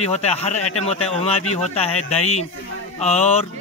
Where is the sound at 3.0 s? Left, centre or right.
Centre.